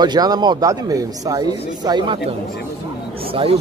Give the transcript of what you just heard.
Já na maldade mesmo, sair matando. Saiu.